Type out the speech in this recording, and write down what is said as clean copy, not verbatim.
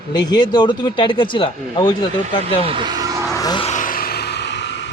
हे जेवढं तुम्ही टाईट करशील अवलची, तेवढं ट्रॅक जाम होतो.